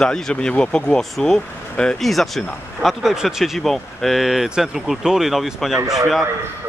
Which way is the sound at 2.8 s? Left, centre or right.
Centre.